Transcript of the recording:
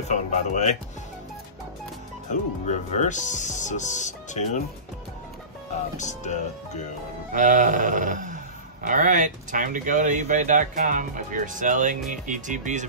Phone, by the way. Ooh, reverse tune. Obstagoon. All right, time to go to ebay.com. If you're selling ETBs of